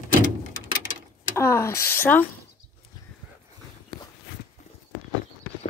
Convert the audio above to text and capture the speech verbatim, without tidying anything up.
Așa.